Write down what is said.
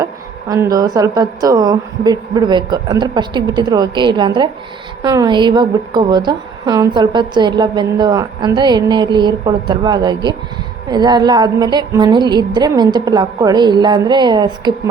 ಒಂದು ಸ್ವಲ್ಪ ಹೊತ್ತು ಬಿಟ್ಬಿಡಬೇಕು. ಅಂದರೆ ಫಸ್ಟಿಗೆ ಬಿಟ್ಟಿದ್ರೆ ಓಕೆ, ಇಲ್ಲಾಂದರೆ ಇವಾಗ ಬಿಟ್ಕೋಬೋದು. ಒಂದು ಸ್ವಲ್ಪ ಹೊತ್ತು ಎಲ್ಲ ಬೆಂದು, ಅಂದರೆ ಎಣ್ಣೆಯಲ್ಲಿ ಹೀರ್ಕೊಳ್ಳುತ್ತಲ್ವ, ಹಾಗಾಗಿ ಇದೆಲ್ಲ ಆದಮೇಲೆ ಮನೇಲಿ ಇದ್ದರೆ ಮೆಂತ್ಯ ಪಲ್ಯ ಹಾಕ್ಕೊಳ್ಳಿ, ಇಲ್ಲಾಂದರೆ ಸ್ಕಿಪ್.